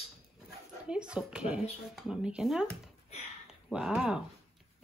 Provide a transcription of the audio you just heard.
It's okay. Mommy can help. Wow.